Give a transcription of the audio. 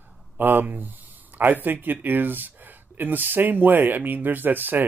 I think it is in the same way. I mean, there's that saying.